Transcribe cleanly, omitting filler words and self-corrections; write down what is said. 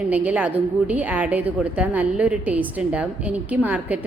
ഉണ്ടെങ്കിൽ അതും കൂടി ആഡ് ചെയ്ത് കൊടുത്താൽ നല്ലൊരു ടേസ്റ്റ് ഉണ്ടാവും. എനിക്ക് മാർക്കറ്റിൽ